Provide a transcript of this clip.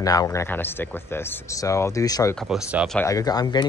Now we're gonna kind of stick with this. So I'll do show you a couple of stuff. So I'm getting